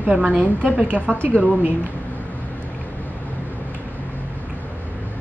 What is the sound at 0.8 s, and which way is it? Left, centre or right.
Speech, right.